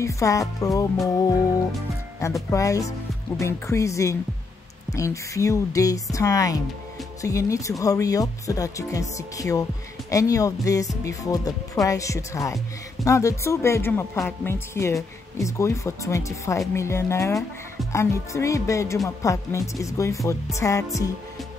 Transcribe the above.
Fire promo, and the price will be increasing in few days time, so you need to hurry up so that you can secure any of this before the price shoots high. Now the 2-bedroom apartment here is going for 25 million naira, and the 3-bedroom apartment is going for 30